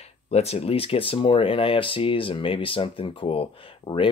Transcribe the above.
Let's at least get some more NIFCs and maybe something cool.